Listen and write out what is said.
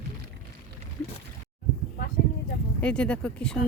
এই যে দেখো কি সুন্দর।